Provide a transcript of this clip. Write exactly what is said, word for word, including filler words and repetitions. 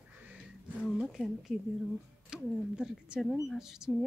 هما كانوا كيديروا مدرك الثمن ما عرفتش. ثمانية.